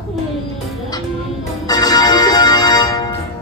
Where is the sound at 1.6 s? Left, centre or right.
Centre.